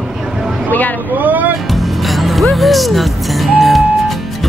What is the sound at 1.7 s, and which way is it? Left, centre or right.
Music, centre.